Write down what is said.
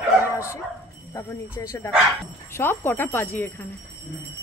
আসি, তারপর নিচে এসে দেখা। সব কটা পাজি এখানে।